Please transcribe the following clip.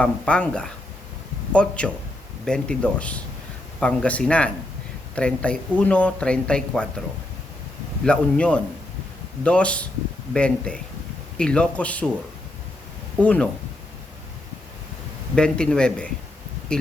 Pampanga, 8, 22. Pangasinan, 31, 34. La Union, 2, 20. Ilocos Sur, 1, 29.